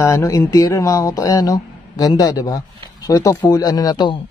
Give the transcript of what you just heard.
Ano, interior mga koto, ayan, no. Ganda, 'di ba? So ito full ano na to.